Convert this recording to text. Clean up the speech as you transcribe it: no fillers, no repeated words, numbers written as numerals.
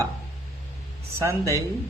Sunday.